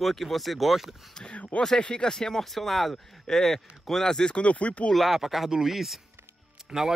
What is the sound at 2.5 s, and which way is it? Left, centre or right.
Speech, centre.